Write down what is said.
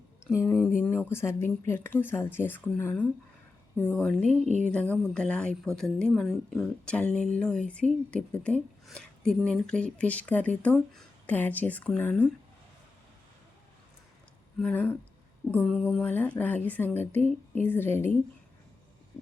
నేను దీన్ని ఒక సర్వింగ్ ప్లేట్లో సర్వ్ చేసుకున్నాను. ఇదిగోండి, ఈ విధంగా ముద్దలా అయిపోతుంది. మనం చల్లనీళ్ళలో వేసి తిప్పితే. దీన్ని నేను ఫిష్ కర్రీతో తయారు చేసుకున్నాను. మన గుమగుమల రాగి సంగటి is ready.